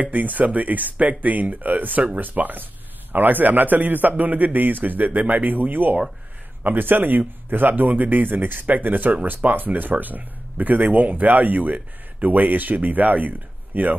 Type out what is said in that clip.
Something, expecting a certain response. Like I said, I'm not telling you to stop doing the good deeds because they might be who you are. I'm just telling you to stop doing good deeds and expecting a certain response from this person because they won't value it the way it should be valued.